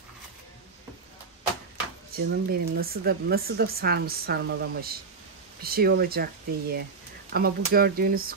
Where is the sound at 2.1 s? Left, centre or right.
Right.